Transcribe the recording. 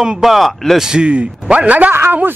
Baa la siiyey. War naga aamus.